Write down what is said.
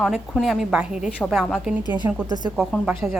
অনেকক্ষণই আমি বাহিরে, সবাই আমাকে নিয়ে টেনশন করতেছে কখন বাসা যাব।